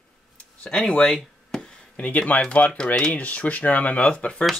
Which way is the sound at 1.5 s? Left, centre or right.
Centre.